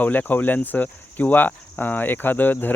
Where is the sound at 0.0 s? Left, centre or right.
Left.